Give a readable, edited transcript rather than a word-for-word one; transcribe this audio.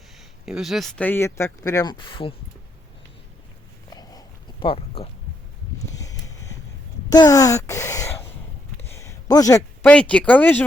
І вже стає так прям фу. Парка. Так. Боже, Петі, коли ж